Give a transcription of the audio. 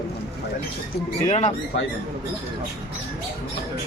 ఇదేనా? 51.